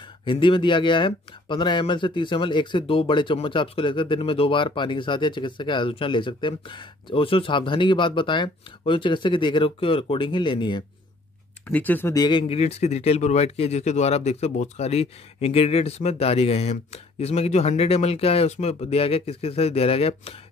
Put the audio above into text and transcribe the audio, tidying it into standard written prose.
हिंदी में दिया गया है 15 ml से 30 ml, 1 से 2 बड़े चम्मच आप इसको लेकर दिन में 2 बार पानी के साथ या चिकित्सक के आलोचना ले सकते हैं। और जो सावधानी की बात बताएं और जो चिकित्सक की देखरेख के अकॉर्डिंग ही लेनी है। नीचे इसमें दिए गए इंग्रेडिएंट्स की डिटेल प्रोवाइड की है, जिसके द्वारा आप देखते हैं बहुत सारी इंग्रेडिएंट्स इसमें डाले गए हैं। जिसमें कि जो 100 ml का है उसमें दिया गया किस किस से दिया गया।